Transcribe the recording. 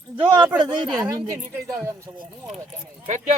જો આપણે જઈ રહ્યા છીએ. નીકળી જાવ એમ છો હું હવે તમે.